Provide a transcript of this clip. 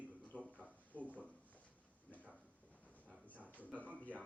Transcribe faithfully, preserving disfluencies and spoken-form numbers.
ผลกระทบกับผู้คน นะครับ ประชาชนเราต้องพยายาม